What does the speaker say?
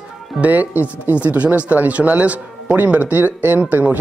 de instituciones tradicionales por invertir en tecnología.